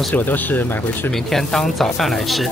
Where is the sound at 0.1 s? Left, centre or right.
Left.